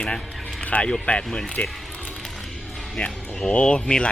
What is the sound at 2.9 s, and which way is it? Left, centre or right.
Speech, centre.